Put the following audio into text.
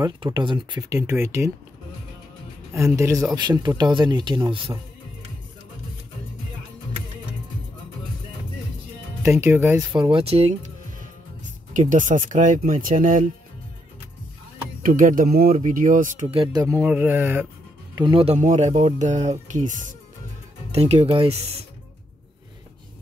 2015 to 18, and there is option 2018 also. Thank you guys for watching. Keep the subscribe my channel to get the more videos, to get the more to know the more about the keys. Thank you guys.